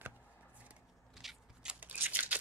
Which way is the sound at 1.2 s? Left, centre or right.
Centre.